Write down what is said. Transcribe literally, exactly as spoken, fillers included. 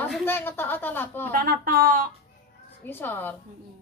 Maksudnya ngetok ta lapo? Ngetok-ngetok. Ngisor. Heeh.